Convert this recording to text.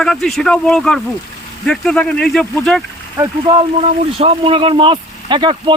দেখাচ্ছি সেটাও বড় কার্পু। দেখতে থাকেন এই যে প্রজেক্ট, টোটাল মোটামুটি সব মনে করেন মাছ এক এক পদ।